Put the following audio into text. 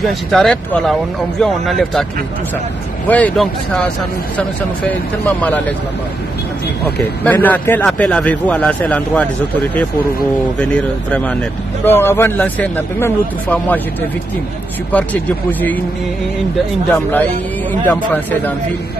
Viens, tu t'arrêtes, voilà, on vient, on enlève ta clé, tout ça. Vous voyez, donc ça nous fait tellement mal à l'aise là-bas. Ok. Maintenant, quel appel avez-vous à lancer à l'endroit des autorités pour vous venir vraiment en aide? Donc, avant de lancer un appel, même l'autre fois, moi j'étais victime. Je suis parti déposer une dame là, une dame française en ville.